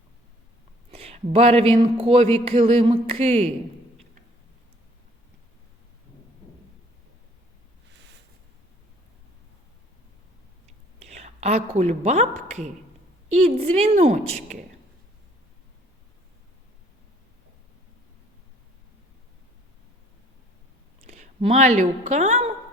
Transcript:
Барвінкові килимки. А кульбабки і дзвіночки. Малюкам.